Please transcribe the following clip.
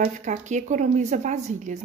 Vai ficar aqui, economiza vasilhas.